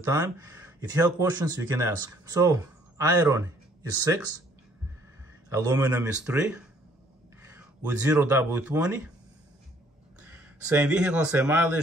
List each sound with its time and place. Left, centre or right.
0.0 s speech: centre
5.5 s speech: centre
10.2 s speech: centre